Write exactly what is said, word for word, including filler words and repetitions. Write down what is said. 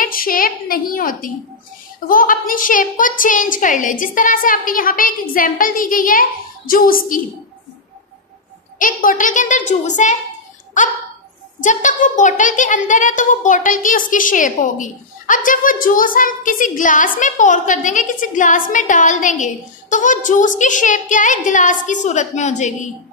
Shape नहीं होती, वो अपनी शेप को चेंज कर ले। जिस तरह से आपके यहाँ पे एक एग्जांपल दी गई है जूस की, एक बोतल के अंदर जूस है, अब जब तक वो बोतल के अंदर है तो वो बोतल की उसकी शेप होगी। अब जब वो जूस हम किसी ग्लास में पोर कर देंगे, किसी ग्लास में डाल देंगे, तो वो जूस की शेप क्या है, ग्लास की सूरत में हो जाएगी।